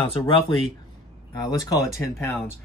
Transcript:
So roughly, let's call it 10 pounds.